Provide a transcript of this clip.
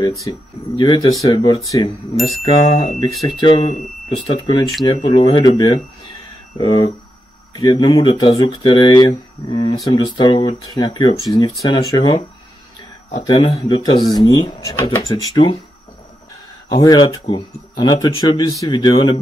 Věci. Dívejte se, borci, dneska bych se chtěl dostat konečně po dlouhé době k jednomu dotazu, který jsem dostal od nějakého příznivce našeho. A ten dotaz zní, počkej, to přečtu. Ahoj Radku, a natočil bys si video nebo